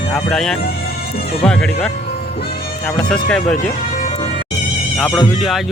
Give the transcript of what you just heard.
આપણે અહીંયા ઊભા ઘડીક વાર, આપણા સબસ્ક્રાઈબર છે. આપણો વિડીયો આજ.